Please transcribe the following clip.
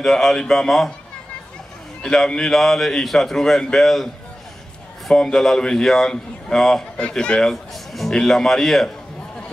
De Alabama. Il est venu là, il s'est trouvé une belle femme de la Louisiane. Ah, elle était belle. Il l'a mariée.